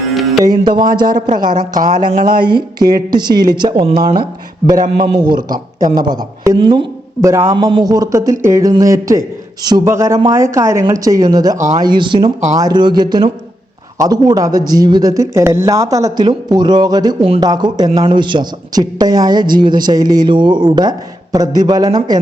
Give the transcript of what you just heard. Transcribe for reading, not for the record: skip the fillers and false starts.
ഹൈന്ദവാചാരപ്രകാരം കാലങ്ങളായി കേട്ട് ശീലിച്ച ഒന്നാണ് ബ്രഹ്മമുഹൂർത്തം എന്ന പദം. എന്നും ബ്രാഹ്മമുഹൂർത്തത്തിൽ എഴുന്നേറ്റ് ശുഭകരമായ കാര്യങ്ങൾ ചെയ്യുന്നത് ആയുസ്സിനും ആരോഗ്യത്തിനും അതുകൂടാതെ ജീവിതത്തിൽ എല്ലാ തലത്തിലും പുരോഗതി ഉണ്ടാക്കും എന്നാണ് വിശ്വാസം. ചിട്ടയായ ജീവിതശൈലിയിലൂടെ പ്രതിഫലനം.